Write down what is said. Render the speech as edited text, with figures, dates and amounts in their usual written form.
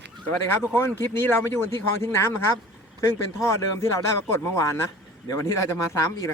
สวัสดีครับทุกคนคลิปนี้เรามาอยู่กันที่คลองทิ้งน้ำนะครับ ซึ่งเป็นท่อเดิมที่เราได้มากดเมื่อวานนะ เดี๋ยววันนี้เราจะมาซ้ำอีกนะ